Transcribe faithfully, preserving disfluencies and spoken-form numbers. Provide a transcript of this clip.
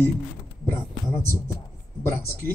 Bra- Palazzo Braschi.